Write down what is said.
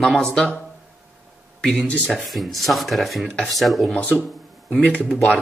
Namazda birinci səffin sağ tərəfinin əfzəl olması ümumiyyətlə bu barədə.